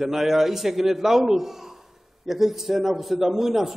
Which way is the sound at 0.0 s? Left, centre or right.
Centre.